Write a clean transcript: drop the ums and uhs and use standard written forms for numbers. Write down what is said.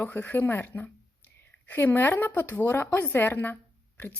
Трохи химерна. Химерна потвора озерна.